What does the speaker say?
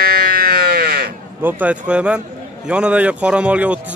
Bo'pti, aytib qo'yaman. Yonidagi qora molga 30.